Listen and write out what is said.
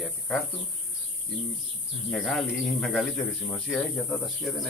Επί χάρτου. Η μεγάλη ή η μεγαλύτερη σημασία έχει αυτά τα σχέδια να